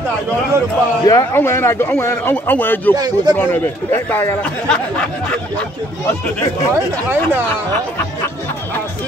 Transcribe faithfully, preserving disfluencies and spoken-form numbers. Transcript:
Bịa, o nwere na- o nwere o nwere ji okwu okwu n'ọnụ ebe ịkpa aghara. Anyị na-asị.